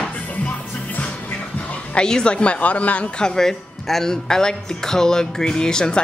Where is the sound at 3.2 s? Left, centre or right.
Centre.